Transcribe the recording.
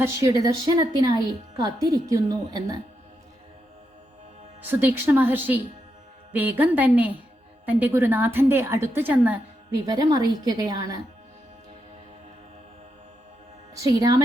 മഹർഷിയുടെ ദർശനത്തിനായി കാത്തിരിക്കുന്നു എന്ന്. സുതീക്ഷ്ണ മഹർഷി വേഗം തന്നെ തന്റെ ഗുരുനാഥന്റെ അടുത്ത് ചെന്ന് വിവരമറിയിക്കുകയാണ്. ശ്രീരാമൻ.